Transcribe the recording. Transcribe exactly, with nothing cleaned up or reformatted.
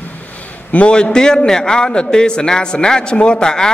មួយទៀតអ្នកឲ្យនៅទីសេនាសនៈឈ្មោះតា។